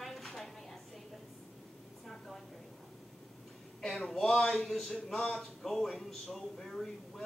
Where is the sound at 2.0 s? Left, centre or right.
Centre.